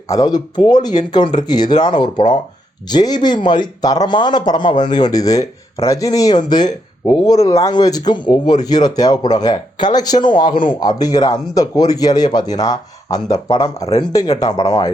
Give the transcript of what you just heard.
அதாவது போலி என்கவுண்டருக்கு எதிரான ஒரு படம். ஜெய்பி மாதிரி தரமான படமாக வழங்க வேண்டியது. ரஜினி வந்து ஒவ்வொரு லாங்குவேஜுக்கும் ஒவ்வொரு ஹீரோ தேவைப்படுவாங்க, கலெக்ஷனும் ஆகணும் அப்படிங்கிற அந்த கோரிக்கையாலேயே பார்த்தீங்கன்னா அந்த படம் ரெண்டும் கட்டாம் படமாக.